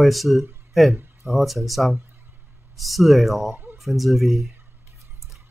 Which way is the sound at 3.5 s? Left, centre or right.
Right.